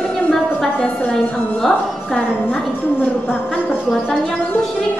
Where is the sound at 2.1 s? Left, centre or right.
Left.